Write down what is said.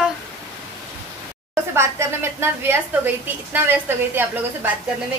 से बात करने में इतना व्यस्त हो गई थी, इतना व्यस्त हो गई थी आप लोगों से बात करने में।